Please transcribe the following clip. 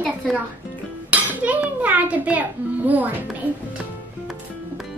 That's enough. I'm going to add a bit more mint.